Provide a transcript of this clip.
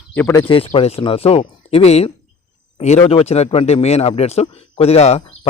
ఇప్పుడే చేసి పడేస్తున్నారు. సో ఇవి ఈరోజు వచ్చినటువంటి మెయిన్ అప్డేట్స్. కొద్దిగా.